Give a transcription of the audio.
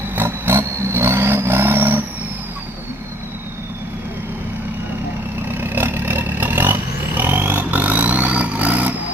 (no speech)